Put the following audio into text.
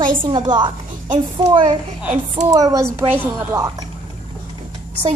Placing a block, and four was breaking a block. So.